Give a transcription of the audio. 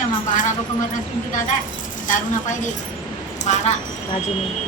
मग 12 लोक मरणार तुमची दादा दारू ना पाहिजे 12. अजून.